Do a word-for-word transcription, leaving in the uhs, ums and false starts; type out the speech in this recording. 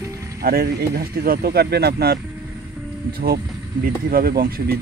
আর এই ঘাসটি যত কাটবেন আপনার ঝোপ বৃদ্ধি পাবে, বংশ বৃদ্ধি।